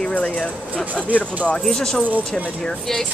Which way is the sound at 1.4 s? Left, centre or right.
Centre.